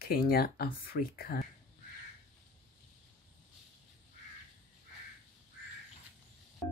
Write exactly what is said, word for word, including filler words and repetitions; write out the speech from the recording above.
Kenya, Africa.